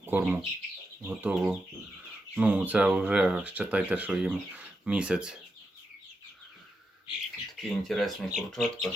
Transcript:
Корму готову. Ну, це вже, вважайте, що їм місяць. Такі інтересні курчатка.